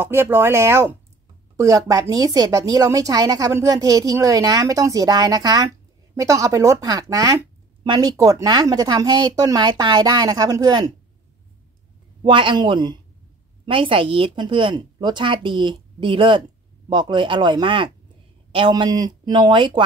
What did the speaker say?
เรียบร้อยแล้ว เปลือกแบบนี้เศษแบบนี้เราไม่ใช้นะคะเพื่อนๆเททิ้งเลยนะ ไม่ต้องเสียดายนะคะ ไม่ต้องเอาไปรดผักนะ มันมีกรดนะ มันจะทำให้ต้นไม้ตายได้นะคะเพื่อนๆไวน์องุ่น ไม่ใส่ยีสต์เพื่อนๆ รสชาติดี ดีเลิศ บอกเลยอร่อยมาก แอลมันน้อยกว่า